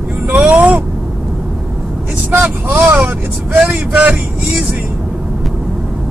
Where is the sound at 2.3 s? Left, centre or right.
Right.